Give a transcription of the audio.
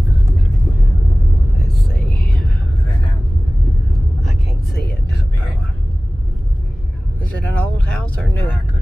Let's see. Look at that house. I can't see it. It's a big Is it an old house or new?